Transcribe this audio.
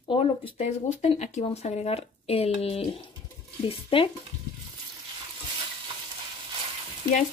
O lo que ustedes gusten. Aquí vamos a agregar el bistec. Y a